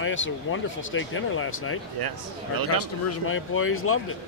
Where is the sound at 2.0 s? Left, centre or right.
Right.